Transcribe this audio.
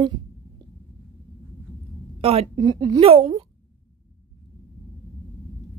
No.